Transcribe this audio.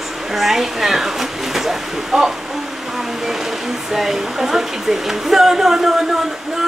Right now. Exactly. Oh, Mom, dem inside. Because the kids dem inside. No, no, no, no, no,